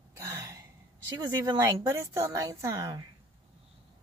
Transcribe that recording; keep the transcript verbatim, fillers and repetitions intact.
God. She was even like, but it's still nighttime.